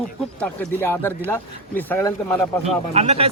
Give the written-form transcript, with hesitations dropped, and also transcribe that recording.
खूप खूप ताकद दिली, आधार दिला. मी सगळ्यांचा मनापासून आभार मानतो.